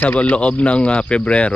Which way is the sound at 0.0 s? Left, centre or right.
Left.